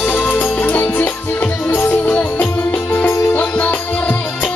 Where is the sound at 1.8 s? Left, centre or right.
Left.